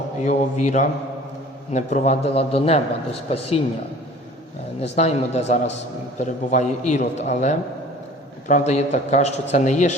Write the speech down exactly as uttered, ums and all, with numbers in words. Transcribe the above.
Його віра не провадила до неба, до спасіння. Не знаємо, де зараз перебуває Ірод, але правда є така, що це не є.